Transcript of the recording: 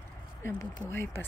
Nabubuhay pa.